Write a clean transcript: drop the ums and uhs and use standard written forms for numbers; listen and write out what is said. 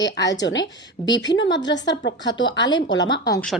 এ আয়োজনে বিভিন্ন মাদ্রাসার প্রখ্যাত আলেম ওলামা অংশ।